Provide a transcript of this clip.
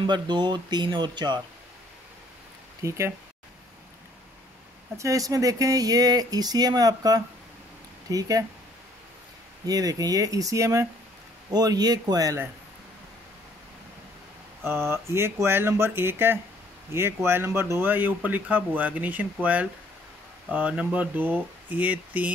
Number 2, 3 और 4, ठीक है। अच्छा, इसमें देखें ये ECM है आपका, ठीक है। ये देखें ये ECM है और ये कॉइल है। ये कॉइल नंबर 1 है, ये कॉइल नंबर 2 है, ये ऊपर लिखा हुआ है ignition coil number 2, ये 3।